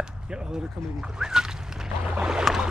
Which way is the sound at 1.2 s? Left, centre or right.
Centre.